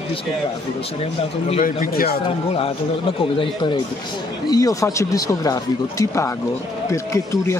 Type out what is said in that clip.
Discografico, sarei andato lì, l'avrei strangolato, ma come dai pareti? Io faccio il discografico, ti pago perché tu.